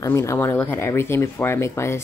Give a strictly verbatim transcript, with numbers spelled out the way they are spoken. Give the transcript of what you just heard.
I mean, I want to look at everything before I make my